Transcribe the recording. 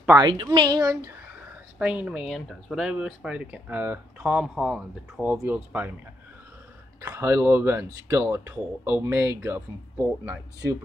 Spider-Man! Spider-Man does whatever a spider can. Tom Holland, the 12-year-old Spider-Man. Kylo Ren, Skeletor, Omega from Fortnite, Super.